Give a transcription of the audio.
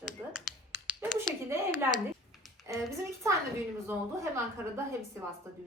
Ve bu şekilde evlendik. Bizim iki tane düğünümüz oldu. Hem Ankara'da hem Sivas'ta düğün.